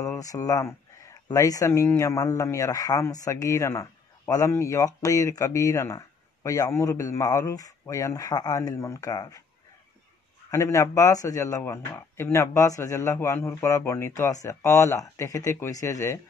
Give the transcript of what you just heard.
সাল্লাম, লাইসা মিন্না মান লাম ইয়ারহাম সাগীরানা ওয়ালাম ইউকির কাবীরানা ওয়া ইয়া'মুরু বিল মা'রুফ ওয়া ইয়ানহা আনিল মুনকার। আন ইবনে আব্বাস রাদিয়াল্লাহু আনহু, ইবনে আব্বাস রাদিয়াল্লাহু আনহুৰ পৰা বৰ্ণিত আছে, ক্বালা, তেখেতে কৈছে যে।